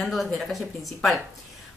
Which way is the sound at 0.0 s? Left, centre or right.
Centre.